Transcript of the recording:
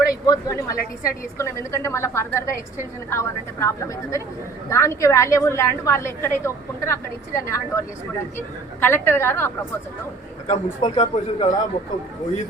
కూడా ఇవ్వద్దు అని మళ్ళీ డిసైడ్ చేసుకున్నాం. ఎందుకంటే మళ్ళీ ఫర్దర్గా ఎక్స్టెన్షన్ కావాలంటే ప్రాబ్లం అవుతుందని, దానికి వాల్యుయబుల్ ల్యాండ్ వాళ్ళు ఎక్కడైతే ఒప్పుకుంటారో అక్కడ ఇచ్చి దాన్ని హ్యాండ్ ఓవర్ చేసుకోవడానికి కలెక్టర్ గారు ఆ ప్రపోజల్లో ఉంది. అక్కడ మున్సిపల్ కార్పొరేషన్ కాడ మొత్తం.